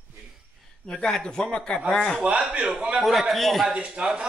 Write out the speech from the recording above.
Negado, vamos acabar Suave, como é por aqui. Distante.